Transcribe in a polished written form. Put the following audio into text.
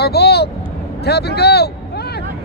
Our ball. Tap and go.